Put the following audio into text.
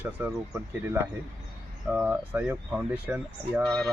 वृक्षाचं रोपण केलेलं आहे. सहयोग फाउंडेशन या.